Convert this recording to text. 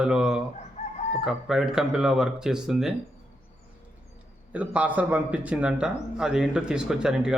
ఒక ప్రైవేట్ కంపెనీలో వర్క్ చేస్తుంది. ఏదో పార్సల్ పంపించిందంట, అది ఏంటో తీసుకొచ్చారు ఇంటికి.